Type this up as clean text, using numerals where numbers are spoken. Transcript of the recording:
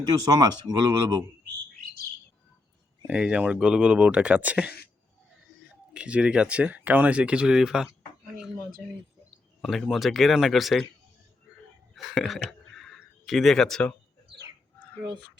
Thank you so much Golu Golu বউ। এই যে আমার গোলু গোলু বউটা খাচ্ছে, খিচুড়ি খাচ্ছে। কেমন হয়েছে খিচুড়ি রিফা? অনেক মজা হয়েছে। অনেক মজা। কে রান্না করছে? কি দিয়ে খাচ্ছ? রোস্ট।